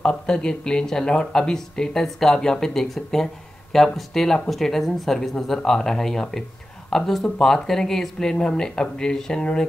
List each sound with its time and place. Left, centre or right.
0.0 s speech: centre